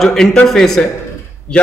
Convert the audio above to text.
जो इंटरफेस है।